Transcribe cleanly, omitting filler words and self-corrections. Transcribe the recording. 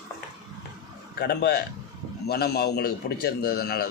கடம்ப வனம் அவங்களுக்கு பிடிச்சிருந்ததுனால.